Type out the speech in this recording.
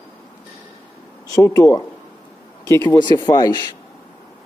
Soltou. O que que você faz?